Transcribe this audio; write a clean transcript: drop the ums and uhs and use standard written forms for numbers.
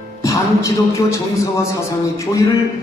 반기독교 정서와 사상이 교회를